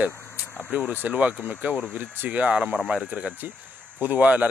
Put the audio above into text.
அப்படி ஒரு செல்வாக்கு மிக்க ஒரு விருச்சிக ஆலமரமாக இருக்கிற கட்சி பொதுவாக எல்லாருக்கும்.